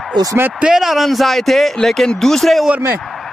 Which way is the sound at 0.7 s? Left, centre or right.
Centre.